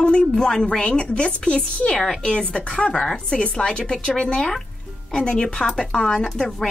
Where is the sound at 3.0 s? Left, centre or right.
Centre.